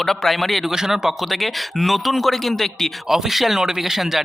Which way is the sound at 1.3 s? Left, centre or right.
Centre.